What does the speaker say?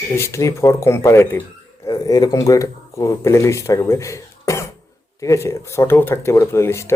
History for comparative, এরকম করে একটা প্লে লিস্ট থাকবে, ঠিক আছে? শর্টেও থাকতে পারে প্লে লিস্টটা।